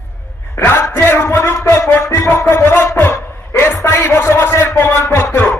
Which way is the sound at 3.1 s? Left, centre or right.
Left.